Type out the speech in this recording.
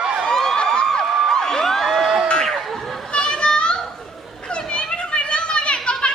ตายแล้วคืนนี้มันทำไมเรื่องราวใหญ่โต